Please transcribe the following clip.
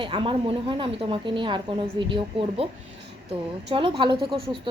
আমার মনে হয় না আমি তোমাকে নিয়ে আর কোনো ভিডিও করব। তো চলো, ভালো থেকো, সুস্থ।